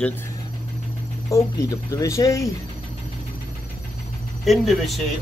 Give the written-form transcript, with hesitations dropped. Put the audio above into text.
Ook niet op de wc. In de wc.